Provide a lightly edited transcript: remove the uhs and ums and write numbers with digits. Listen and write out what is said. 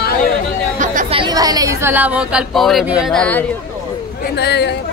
Hasta saliva se le hizo la boca al pobre millonario. Que no le dio.